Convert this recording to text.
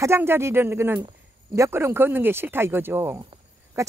가장자리는 몇 걸음 걷는 게 싫다 이거죠. 그러니까.